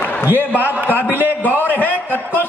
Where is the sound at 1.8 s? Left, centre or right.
Left.